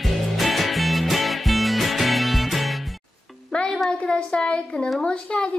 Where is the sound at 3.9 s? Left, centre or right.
Centre.